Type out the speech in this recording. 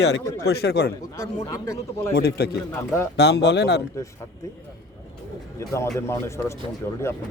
আর একটু পরিষ্কার করেন, মোটিভটা কি? আমরা নাম বলেন। আর তদন্তের স্বার্থে, যেটা আমাদের মাননীয় স্বরাষ্ট্রমন্ত্রী অলরেডি আপনাদের।